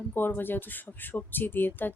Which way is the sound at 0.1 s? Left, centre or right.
Left.